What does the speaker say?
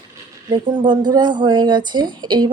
দেখুন বন্ধুরা, হয়ে গেছে। এই।